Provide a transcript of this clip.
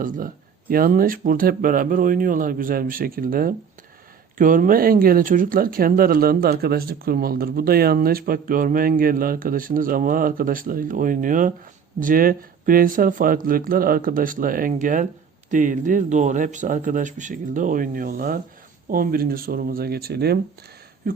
Yanlış. Burada hep beraber oynuyorlar güzel bir şekilde. Görme engelli çocuklar kendi aralarında arkadaşlık kurmalıdır. Bu da yanlış. Bak, görme engelli arkadaşınız ama arkadaşlarıyla oynuyor. C. Bireysel farklılıklar arkadaşlığa engel değildir. Doğru. Hepsi arkadaş bir şekilde oynuyorlar. 11. sorumuza geçelim.